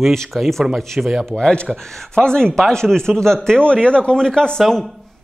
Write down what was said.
Linguística, informativa e a poética fazem parte do estudo da teoria da comunicação.